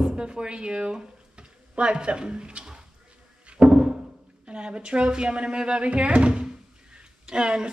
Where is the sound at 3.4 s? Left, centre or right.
Right.